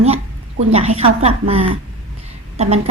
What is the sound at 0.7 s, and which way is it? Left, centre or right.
A woman's voice, centre.